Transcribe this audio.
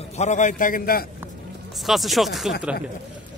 Карагай тагында. Кыскасы, шоктук кылып тур, аке.